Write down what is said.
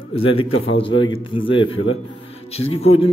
Özellikle falcılara gittiğinizde yapıyorlar. Çizgi koyduğum